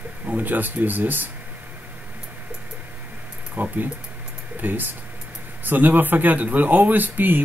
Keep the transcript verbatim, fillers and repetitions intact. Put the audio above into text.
And we just use this. Copy, paste. So never forget, it will always be